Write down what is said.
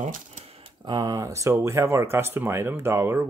So we have our custom item, dollar.